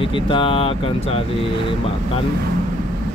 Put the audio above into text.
Kita akan cari makan.